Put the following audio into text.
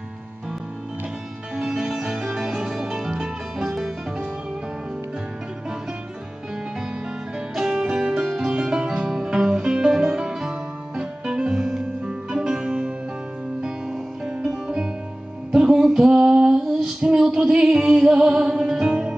Perguntaste-me outro dia.